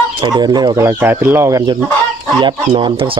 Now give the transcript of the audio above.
ไปเดินเล่นออกกำลังกายเป็นล่อกันจนยับนอนทั้งส